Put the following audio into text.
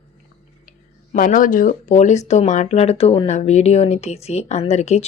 మనోజ్ పోలీస్తో మాట్లాడుతూ ఉన్న వీడియోని తీసి అందరికీ.